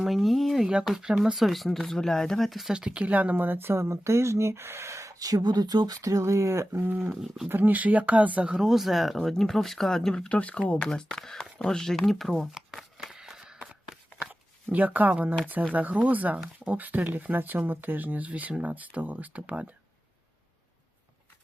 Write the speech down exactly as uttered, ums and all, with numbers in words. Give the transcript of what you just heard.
Мені якось прямо совість не дозволяє. Давайте все ж таки глянемо на цьому тижні, чи будуть обстріли, м, верніше, яка загроза Дніпровська, Дніпропетровська область. Отже, Дніпро. Яка вона, ця загроза обстрілів на цьому тижні з вісімнадцятого листопада?